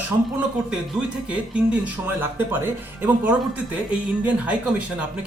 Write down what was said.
সম্পূর্ণ করতে 2 থেকে 3 দিন সময় লাগতে পারে এবং পরবর্তীতে এই Indian high commission আপনাকে